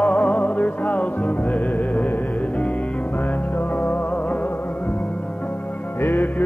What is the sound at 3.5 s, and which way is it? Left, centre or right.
Music, left.